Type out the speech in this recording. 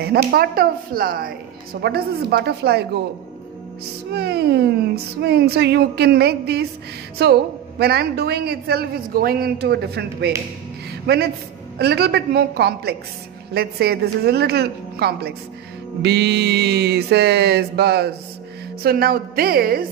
Then a butterfly. So what does this butterfly go? Swing, swing. So you can make these. So when I'm doing itself, it's going into a different way. When it's a little bit more complex, let's say this is a little complex. B says buzz. So now this